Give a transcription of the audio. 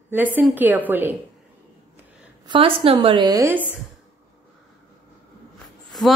Listen carefully. First number is